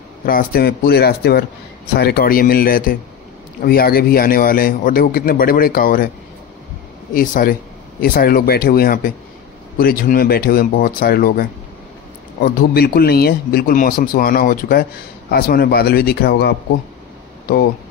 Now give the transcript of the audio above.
रास्ते में पूरे रास्ते भर सारे कांवड़िए मिल रहे थे, अभी आगे भी आने वाले हैं। और देखो कितने बड़े बड़े कांवड़ है, ये सारे लोग बैठे हुए हैं यहाँ पे, पूरे झुंड में बैठे हुए हैं, बहुत सारे लोग हैं। और धूप बिल्कुल नहीं है, बिल्कुल मौसम सुहाना हो चुका है, आसमान में बादल भी दिख रहा होगा आपको। तो।